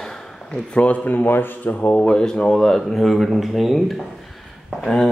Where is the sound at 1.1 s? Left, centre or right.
Left.